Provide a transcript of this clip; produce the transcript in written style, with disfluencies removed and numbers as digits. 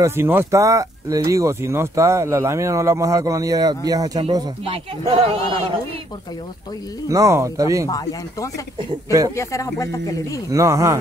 Pero si no está, le digo, si no está, la lámina no la vamos a dejar con la niña vieja chambrosa. Vaya, porque yo estoy linda. No, está bien. Vaya, entonces, tengo que hacer esas vueltas que le dije. No, ajá.